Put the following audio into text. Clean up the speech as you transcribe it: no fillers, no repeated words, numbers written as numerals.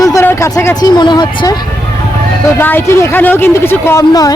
তেঁতুলতলার কাছাকাছি মনে হচ্ছে। তো লাইটিং এখানেও কিন্তু কিছু কম নয়।